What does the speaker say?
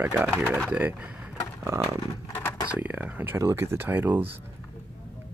I got here that day. So yeah, I try to look at the titles.